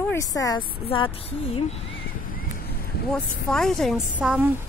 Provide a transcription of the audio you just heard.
Story says that he was fighting some